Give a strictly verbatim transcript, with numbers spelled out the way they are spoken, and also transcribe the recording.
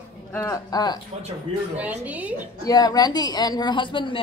Uh, uh, Bunch of weirdos. Randy? Yeah, Randy and her husband.